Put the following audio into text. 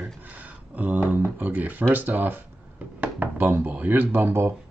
Okay, first off, Bumble. Here's Bumble.